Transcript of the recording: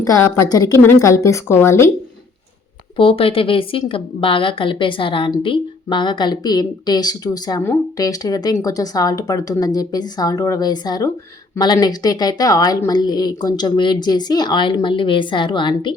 ఇంకా పచ్చడికి మనం కలిపేసుకోవాలి. పోపు అయితే వేసి ఇంకా బాగా కలిపేశారు ఆంటీ. బాగా కలిపి టేస్ట్ చూసాము. టేస్ట్ అయితే ఇంకొంచెం సాల్ట్ పడుతుందని చెప్పేసి సాల్ట్ కూడా వేశారు. మళ్ళీ నెక్స్ట్ డేకి అయితే ఆయిల్ మళ్ళీ కొంచెం వేడి చేసి ఆయిల్ మళ్ళీ వేశారు ఆంటీ.